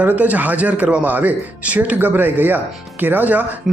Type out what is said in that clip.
તરત જ હાજર કરવામાં આવે. શેઠ ગભરાઈ ગયા કે રાજા.